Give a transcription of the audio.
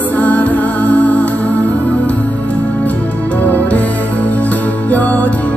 사랑 빗물에 씻겨진.